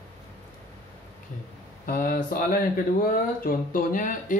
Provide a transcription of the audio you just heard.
Okay. Soalan yang kedua, contohnya A.